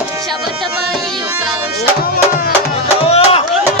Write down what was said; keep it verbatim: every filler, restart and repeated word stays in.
شابه تباہی وکاو، شابه۔